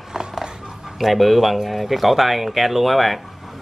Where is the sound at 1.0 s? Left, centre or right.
Centre.